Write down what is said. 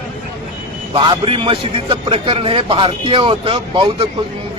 बाबरी मशिदीचं प्रकरण हे भारतीय होतं, बौद्ध.